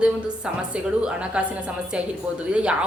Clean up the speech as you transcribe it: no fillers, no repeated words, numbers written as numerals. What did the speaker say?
ಒಂದು ಸಮಸ್ಯೆಗಳು, ಹಣಕಾಸಿನ ಸಮಸ್ಯೆ ಆಗಿರ್ಬೋದು, ಇಲ್ಲ ಯಾವ.